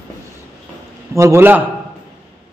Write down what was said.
और बोला।